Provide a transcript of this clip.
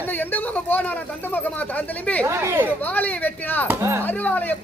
எந்த முகம் போனாலும் தந்த முகமா தான் திரும்பி ஒரு வாழையை வெட்டினார். அருவாளையை.